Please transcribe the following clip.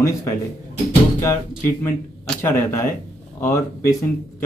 होने से पहले तो उसका ट्रीटमेंट अच्छा रहता है और पेशेंट।